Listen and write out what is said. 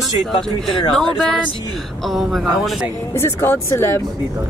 Straight back, can we turn around? No, I just wanna see. Oh my gosh. I wanna see. This is called Celeb. Dito.